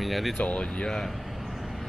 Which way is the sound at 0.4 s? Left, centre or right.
Left.